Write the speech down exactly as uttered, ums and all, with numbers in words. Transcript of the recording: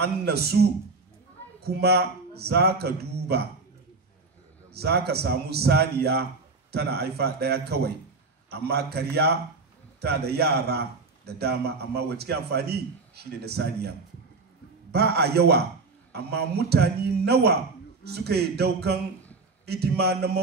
An nasu kuma za ka duba, za ka samu saniya tana haifa ɗaya kawai, amma karya tana da yara da dama, amma wacce amfani shi ne na saniya. Ba a yawa, amma mutane nawa suka yi ɗaukan hidima na.